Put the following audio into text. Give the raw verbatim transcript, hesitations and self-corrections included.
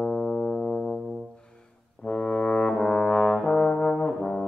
(no speech)